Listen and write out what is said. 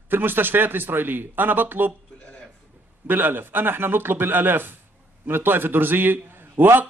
في المستشفيات الإسرائيلية. أنا بطلب بالآلاف، إحنا بنطلب بالآلاف من الطائفة الدرزية وقف.